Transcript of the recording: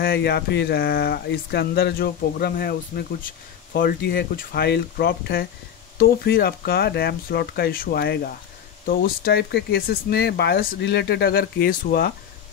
है या फिर इसके अंदर जो प्रोग्राम है उसमें कुछ फॉल्टी है, कुछ फाइल क्रॉप्ड है, तो फिर आपका रैम स्लॉट का इशू आएगा। तो उस टाइप के केसेस में बायोस रिलेटेड अगर केस हुआ।